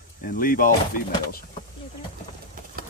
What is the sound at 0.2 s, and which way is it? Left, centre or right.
Speech, left.